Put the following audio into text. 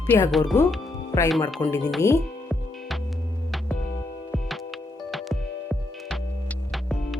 ಆಗೋವರೆಗೂ ಫ್ರೈ ಮಾಡ್ಕೊಂಡಿದ್ದೀನಿ.